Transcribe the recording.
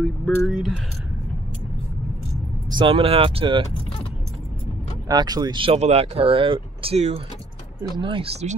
Buried. So I'm gonna have to actually shovel that car out too. There's